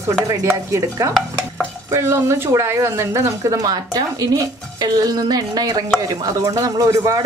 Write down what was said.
കൂടി റെഡിയാക്കി എടുക്കാം. വെള്ളമൊന്ന് ചൂടായി വന്നിട്ടുണ്ട്, നമുക്കിത് മാറ്റാം. ഇനി എള്ളിൽ നിന്ന് എണ്ണ ഇറങ്ങി വരും, അതുകൊണ്ട് നമ്മൾ ഒരുപാട്